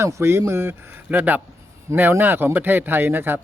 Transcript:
ฝีมือระดับแนวหน้าของประเทศไทยนะครับ